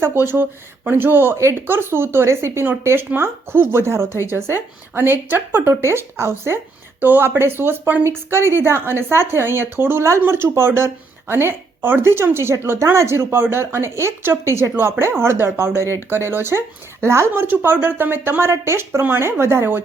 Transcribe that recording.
શકો છો, પણ જો એડ કરશું તો રેસીપીનો ટેસ્ટમાં ખૂબ વધારો થઈ જશે અને એક ચટપટો ટેસ્ટ આવશે. તો આપણે સોસ પણ મિક્સ કરી દીધા અને સાથે અહીંયા થોડું લાલ મરચું પાવડર અને અડધી ચમચી જેટલો ધાણા જીરું પાવડર અને એક ચપટી જેટલો આપણે હળદર પાવડર એડ કરેલો છે. લાલ મરચું પાવડર તમે તમારા ટેસ્ટ પ્રમાણે વધારે.